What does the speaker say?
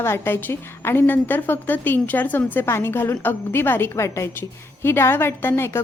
वाटायची आणि नंतर फक्त 3-4 चमचे पाणी घालून अगदी बारीक वाटायची. ही डाळ वाटताना एका